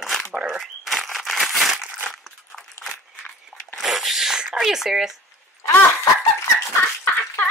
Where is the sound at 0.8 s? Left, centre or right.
Centre.